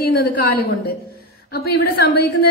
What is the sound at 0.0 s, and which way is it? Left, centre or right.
A woman's voice, left.